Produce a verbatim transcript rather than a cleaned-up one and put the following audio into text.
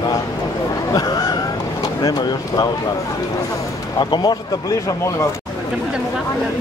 Nemaju još pravo glasa. Ako možete bliže, molim vas. Da budemo ovako.